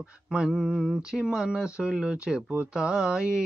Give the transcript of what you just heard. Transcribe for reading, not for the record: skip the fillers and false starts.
మంచి మనసులు చెబుతాయి.